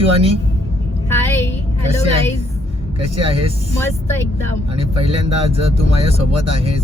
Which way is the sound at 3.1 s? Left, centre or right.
Centre.